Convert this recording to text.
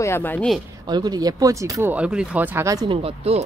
야만이 얼굴이 예뻐지고 얼굴이 더 작아지는 것도.